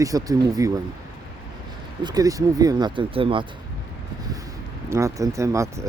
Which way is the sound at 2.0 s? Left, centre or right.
Centre.